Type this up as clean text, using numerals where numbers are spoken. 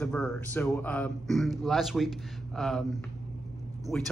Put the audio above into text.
So last week we